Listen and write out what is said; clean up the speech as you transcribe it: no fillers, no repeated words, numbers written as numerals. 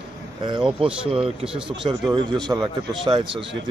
Όπως και εσείς το ξέρετε ο ίδιος, αλλά και το site σας, γιατί